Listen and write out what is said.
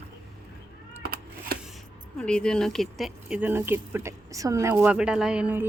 ನೋಡಿ, ಇದನ್ನು ಕಿತ್ತೆ, ಇದನ್ನು ಕಿತ್ಬಿಟ್ಟೆ. ಸುಮ್ಮನೆ ಹೂವು ಬಿಡಲ್ಲ, ಏನೂ ಇಲ್ಲ.